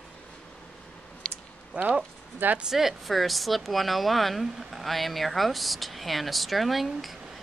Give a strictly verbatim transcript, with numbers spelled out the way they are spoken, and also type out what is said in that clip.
Well, that's it for Slip one oh one. I am your host, Hannah Sterling.